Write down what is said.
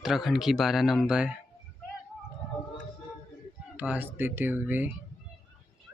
उत्तराखंड की 12 नंबर पास देते हुए।